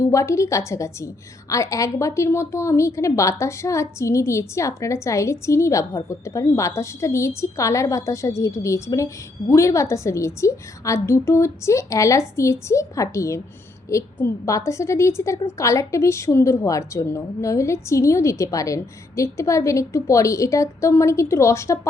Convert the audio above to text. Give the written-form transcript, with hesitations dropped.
দু বাটিরই কাছাকাছি। আর এক বাটির মতো আমি এখানে বাতাসা আর চিনি দিয়েছি। আপনারা চাইলে চিনি ব্যবহার করতে পারেন। বাতাসাটা দিয়েছি কালার বাতাসা যেহেতু দিয়েছি, মানে গুড়ের বাতাসা দিয়েছি। আর দুটো হচ্ছে এলাচ দিয়েছি ফাটিয়ে। বাতাসাটা দিয়েছি তার কারণ কালারটা বেশ সুন্দর হওয়ার জন্য, নইলে চিনিও দিতে পারেন। দেখতে পারবেন একটু পরেই এটা একদম মানে কিন্তু রসটা।